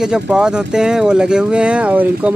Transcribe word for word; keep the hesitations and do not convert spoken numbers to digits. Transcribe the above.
के जो पौध होते हैं वो लगे हुए हैं और इनको।